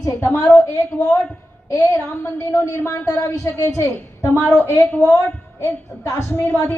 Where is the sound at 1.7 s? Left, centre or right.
Left.